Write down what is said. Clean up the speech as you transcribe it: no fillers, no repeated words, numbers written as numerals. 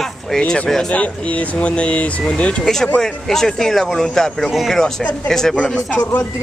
Hecha pedazos. Y 50 y 58. Ellos tienen la voluntad, pero ¿con qué lo hacen? Ese es el problema.